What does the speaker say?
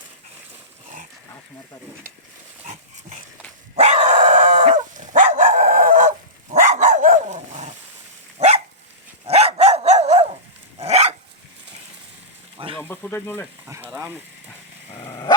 9 foot ಐತೆ ನೋಡಿ. ಆರಾಮ್.